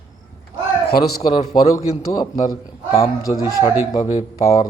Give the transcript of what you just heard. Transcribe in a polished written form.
খরচ করার পরেও কিন্তু আপনার পাম্প যদি সঠিকভাবে পাওয়ার।